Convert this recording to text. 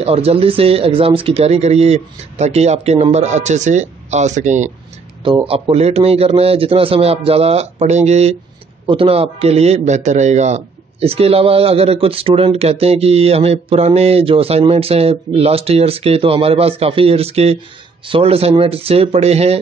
और जल्दी से एग्ज़ाम्स की तैयारी करिए ताकि आपके नंबर अच्छे से आ सकें। तो आपको लेट नहीं करना है, जितना समय आप ज़्यादा पढ़ेंगे उतना आपके लिए बेहतर रहेगा। इसके अलावा अगर कुछ स्टूडेंट कहते हैं कि हमें पुराने जो असाइनमेंट्स हैं लास्ट ईयर्स के, तो हमारे पास काफ़ी ईयर्स के सोल्ड असाइनमेंट से पड़े हैं।